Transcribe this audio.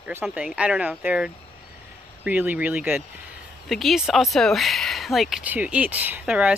or something. I don't know. They're really, really good. The geese also like to eat the